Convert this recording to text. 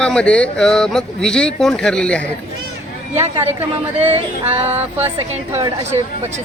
मध्ये मग विजयी कोण ठरलेले आहेत? या कार्यक्रमामध्ये first, second, third असे बक्षीस.